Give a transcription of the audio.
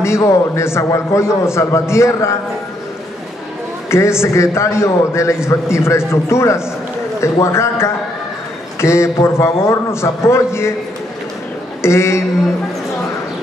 Amigo Nezahualcóyotl Salvatierra, que es secretario de las Infraestructuras en Oaxaca, que por favor nos apoye en